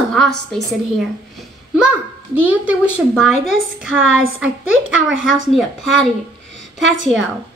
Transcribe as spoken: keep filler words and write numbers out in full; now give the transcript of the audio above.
A lot of space in here. Mom, do you think we should buy this? Cause I think our house needs a patio. Patio.